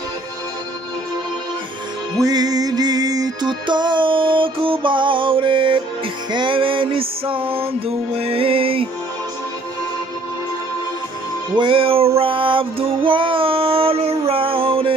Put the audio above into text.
We need to talk about it. Heaven is on the way. We'll wrap the world around it.